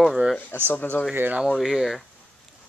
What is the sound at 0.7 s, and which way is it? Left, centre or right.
Speech, left.